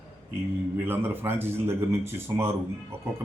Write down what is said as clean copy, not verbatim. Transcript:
ఈ వీళ్ళందరూ ఫ్రాంచైజీల దగ్గర నుంచి సుమారు ఒక్కొక్క.